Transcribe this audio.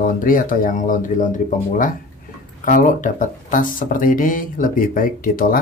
Laundry atau yang laundry-laundry pemula, kalau dapat tas seperti ini lebih baik ditolak.